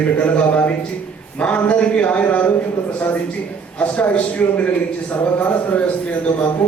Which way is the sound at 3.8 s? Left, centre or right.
Left.